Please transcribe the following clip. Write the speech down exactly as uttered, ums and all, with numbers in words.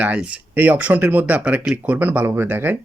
Tiles, এই অপশনটির মধ্যে আপনারা ক্লিক করবেন। ভালোভাবে দেখায়।